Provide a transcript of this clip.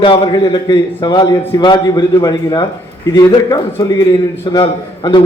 அவர்கள் எனக்கு செவாலியர் சிவாஜி விருது வழங்கினார். இது எதற்காக சொல்லுகிறேன் என்று சொன்னால், அந்த